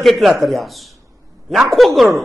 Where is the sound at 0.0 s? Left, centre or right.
Centre.